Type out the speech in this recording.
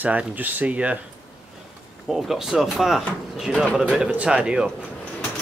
Side and just see what we've got so far. As you know, I've had a bit of a tidy up.